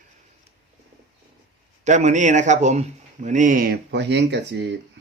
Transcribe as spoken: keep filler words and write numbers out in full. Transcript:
แต่มื้อนี้นะครับผมมื้อนี้พ่อเฮงก็สิ